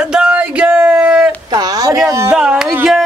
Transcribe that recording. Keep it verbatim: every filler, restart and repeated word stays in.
दाई गे, अरे दाई गे।